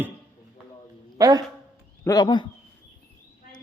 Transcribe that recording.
ไป รถออกมา